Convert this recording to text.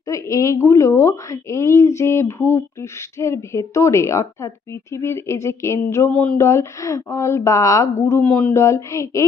তো এইগুলো এই যে ভূপৃষ্ঠের ভেতরে, অর্থাৎ পৃথিবীর এই যে কেন্দ্রমণ্ডল বা গুরুমণ্ডল, এই।